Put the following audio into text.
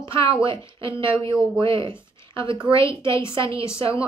Power and know your worth. Have a great day, sending you so much.